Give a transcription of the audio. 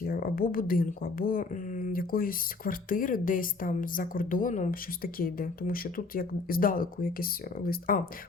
Або будинку, або якоїсь квартири десь там за кордоном, щось таке йде. Тому що тут як здалеку якийсь лист. А,